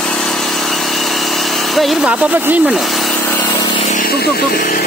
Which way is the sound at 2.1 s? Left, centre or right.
Right.